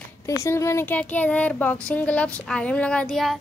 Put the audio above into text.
तो इसलिए मैंने क्या किया, इधर बॉक्सिंग ग्लव्स आगे में लगा दिया।